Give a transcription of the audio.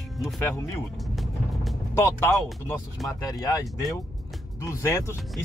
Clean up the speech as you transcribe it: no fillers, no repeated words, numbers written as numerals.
no ferro miúdo. Total dos nossos materiais deu 200.